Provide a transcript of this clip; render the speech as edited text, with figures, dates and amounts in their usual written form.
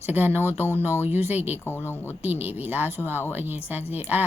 စကားလုံးသုံးနှုန်း usage တွေအကုန်လုံးကိုသိနေပြီလားဆိုတာကိုအရင်စမ်းစစ်အဲ့ဒါ။